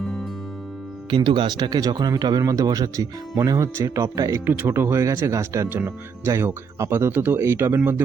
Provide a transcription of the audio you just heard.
কিন্তু গাছটাকে যখন আমি টবের মধ্যে বসাচ্ছি, মনে হচ্ছে টবটা একটু ছোট হয়ে গেছে গাছটার জন্য। যাই হোক, আপাতত তো এই টবের মধ্যে।